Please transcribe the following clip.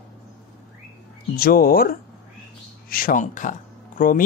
জোড় সংখ্যা, ক্রমিক।